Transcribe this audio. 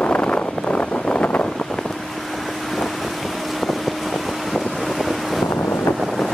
(no speech)